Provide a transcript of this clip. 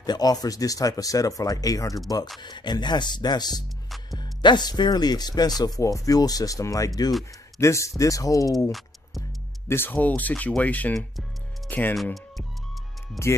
that offers this type of setup for like 800 bucks. And that's fairly expensive for a fuel system. Like, dude, this whole situation can get